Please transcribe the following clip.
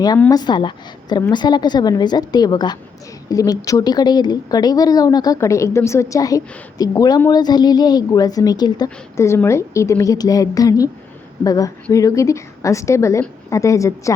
या मसाला. तर मसाला कसा बनवायचा ते बघा. इथे मी एक छोटी कढई घेतली. कढईवर जाऊ नका, कढई एकदम स्वच्छ आहे. ती गुळामुळे झालेली आहे, गुळाचं मी केलं तर त्याच्यामुळे इथे मी घेतले आहे धणे. बघा व्हिडिओ किती अनस्टेबल आहे. आता ह्याच्यात.